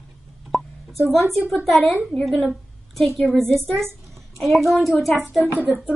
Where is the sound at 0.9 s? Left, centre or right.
Right.